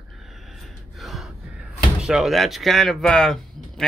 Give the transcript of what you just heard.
So that's kind of